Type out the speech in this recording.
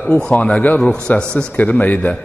U xonaga ruxsatsiz kirmaydi.